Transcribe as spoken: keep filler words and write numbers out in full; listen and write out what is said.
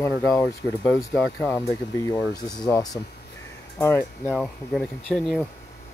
hundred dollars. Go to Bose dot com. They can be yours. This is awesome. All right, now we're gonna continue.